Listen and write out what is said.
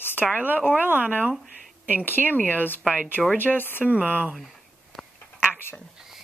Starla Aurellano and cameos by Georgia Simone. Action.